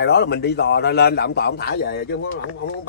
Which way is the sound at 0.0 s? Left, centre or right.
Left.